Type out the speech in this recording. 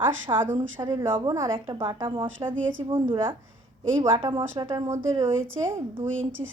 আর স্বাদ অনুসারে লবণ আর একটা বাটা মশলা দিয়েছি বন্ধুরা। এই বাটা মশলাটার মধ্যে রয়েছে 2 ইঞ্চি।